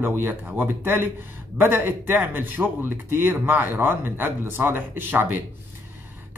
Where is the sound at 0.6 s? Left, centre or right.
Right.